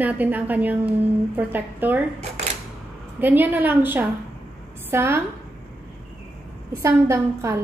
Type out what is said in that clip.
Natin ang kanyang protector. Ganyan na lang siya. Isang dangkal.